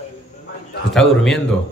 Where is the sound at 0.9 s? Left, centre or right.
Centre.